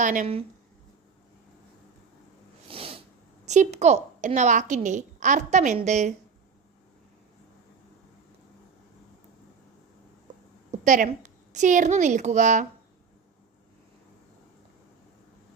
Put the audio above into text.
ചിപ്കോ എന്ന വാക്കിന്റെ അർത്ഥമെന്ത്? ഉത്തരം ചേർന്നു നിൽക്കുക.